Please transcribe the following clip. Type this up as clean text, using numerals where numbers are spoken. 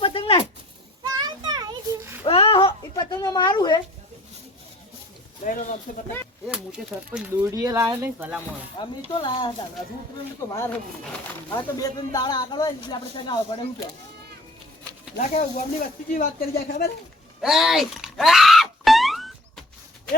પતંગ લાય. આહો, એ પતંગ તો મારું હે. લઈ લો રમશે પતંગ. એ હું તો સરપંચ દોડીએ લાયો નહીં ભલા મોણ. અમે તો લાયા હતા, હજુ ઉતરેણ તો વાર હે પૂરી. આ તો 2-3 દાડા આગળ હોય ને એટલે આપણે ચગાવવા પડે. શું કે ના કે ગામની વસ્તી વાત કરી જાય ખબર હે? એય!